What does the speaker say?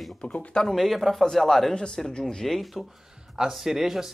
Porque o que está no meio é para fazer a laranja ser de um jeito, a cereja